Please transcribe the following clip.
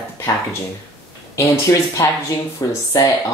Packaging. And here's the packaging for the set.